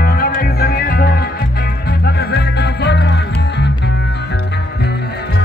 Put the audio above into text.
Honorable Ayuntamiento está presente con nosotros.